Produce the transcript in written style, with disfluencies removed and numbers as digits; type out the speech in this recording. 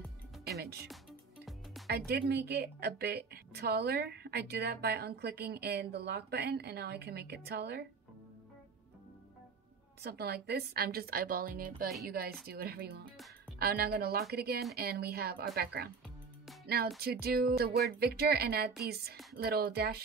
image. I did make it a bit taller. I do that by unclicking in the lock button, and now I can make it taller. Something like this. I'm just eyeballing it, but you guys do whatever you want. I'm now going to lock it again, and we have our background. Now to do the word Victor and add these little